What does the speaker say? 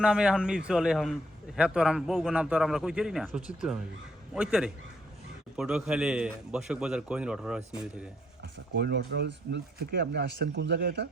নামে এখন মিল চলে এখন, হ্যাঁ, তোর বউ নাম তো আর আমরা কইতেরি না। সুচিত্রা নাকি? ওইতারে। পটুয়াখালী বসক বাজার কোহিনুর auto rice mill থেকে। আচ্ছা, কোহিনুর auto rice mill থেকে আপনি আসছেন কোন জায়গায় এটা?